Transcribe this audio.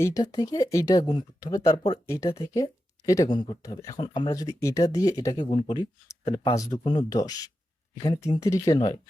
এইটা থেকে এইটা গুণ করতে হবে, তারপর এইটা থেকে এটা গুণ করতে হবে। এখন আমরা যদি এটা দিয়ে এটাকে গুণ করি তাহলে 5 দুগুণ 10, এখানে 3 তিরিকে 9।